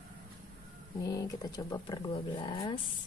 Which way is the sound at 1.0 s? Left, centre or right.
Centre.